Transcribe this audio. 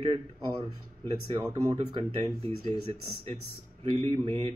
Or let's say automotive content these days, it's really made.